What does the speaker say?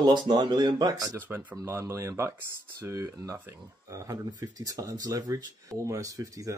Lost 9 million bucks. I just went from 9 million bucks to nothing. 150 times leverage, almost 50,000.